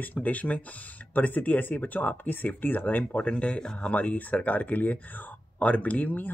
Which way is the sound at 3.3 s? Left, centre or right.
Left.